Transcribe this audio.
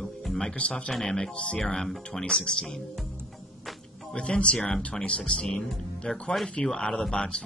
In Microsoft Dynamics CRM 2016. Within CRM 2016, there are quite a few out-of-the-box